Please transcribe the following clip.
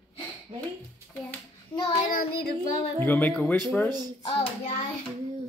Ready? Yeah. No, I don't need to blow it. You gonna make a wish first? Oh, yeah.